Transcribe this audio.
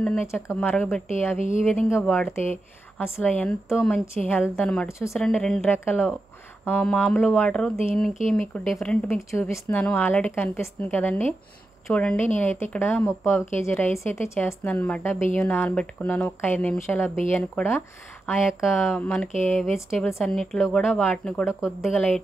చక్కగా మరగబెట్టి అవి ఈ విధంగా వాడితే అసలు ఎంతో మంచి హెల్త్ అనమాట. చూసారండి, రెండు రకాల మామూలు వాటరు దీనికి మీకు డిఫరెంట్ మీకు చూపిస్తున్నాను, ఆల్రెడీ కనిపిస్తుంది కదండి. చూడండి, నేనైతే ఇక్కడ 3/4 కేజీ రైస్ అయితే చేస్తున్నాను అనమాట. బియ్యం నానబెట్టుకున్నాను. ఒక 5 నిమిషాల బియ్యాన్ని కూడా ఆ యొక్క మనకి వెజిటేబుల్స్ అన్నిట్లో కూడా వాటిని కూడా కొద్దిగా లైట్.